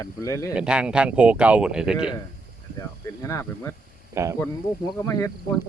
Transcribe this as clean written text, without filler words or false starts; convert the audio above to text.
พุ่นเลยเลย เป็นทางโพเก่าพุ่นไอ้ตะกี้ เออนั่นแหล้วเป็นให้หน้าไปหมด ครับ คนบ่หัวก็มาเฮ็ดบ่